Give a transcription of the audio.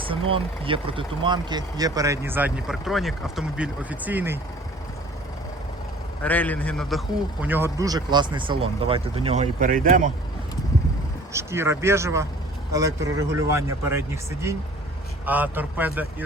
Ксенон, є протитуманки, є передній, задній парктронік, автомобіль офіційний. Рейлінги на даху, у нього дуже класний салон. Давайте до нього і перейдемо. Шкіра бежева, електрорегулювання передніх сидінь, а торпеда і